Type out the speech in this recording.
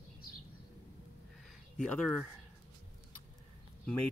The other major